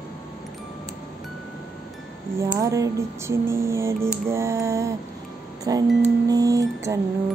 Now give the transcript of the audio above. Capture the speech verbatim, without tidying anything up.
யாரடிச்சு நீ அழுத கண்ணே கண்ணு.